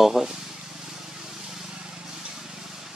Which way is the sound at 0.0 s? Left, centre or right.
Centre.